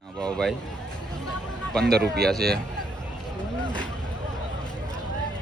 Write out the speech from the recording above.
ભાવ ભાઈ 15 રૂપિયા છે.